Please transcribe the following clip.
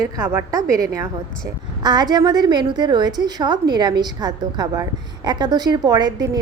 খাবারটা বেড়ে নেওয়া হচ্ছে। আজ আমাদের মেনুতে রয়েছে সব নিরামিষ খাদ্য খাবার। একাদশীর পরের দিন।